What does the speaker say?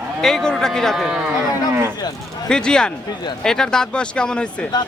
এই গরুটা কি জাতের? ফিজিয়ান। এটার দাঁত বয়স কেমন হয়েছে?